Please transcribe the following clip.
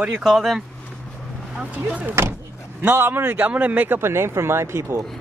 What do you call them? No, I'm going to make up a name for my people.